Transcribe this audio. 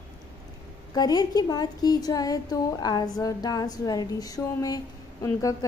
Career की बात की जाए तो as a dance reality show में उनका।